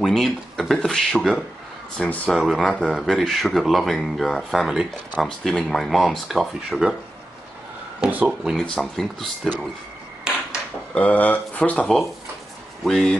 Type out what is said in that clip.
We need a bit of sugar, since we're not a very sugar-loving family. I'm stealing my mom's coffee sugar. Also, we need something to stir with. First of all, we